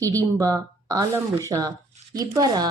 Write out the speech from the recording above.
ಹಿಡಿಂಬ, ಆಲಂಬುಷ ಇಬ್ಬರ.